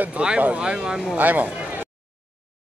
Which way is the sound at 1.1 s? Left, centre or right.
Right.